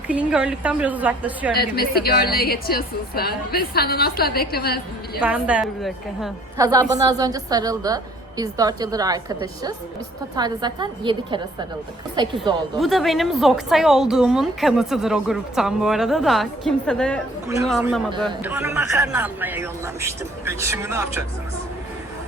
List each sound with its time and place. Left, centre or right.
0.1 s a woman's voice: centre
1.5 s a woman's voice: left
5.2 s a woman's voice: centre
12.8 s a woman's voice: centre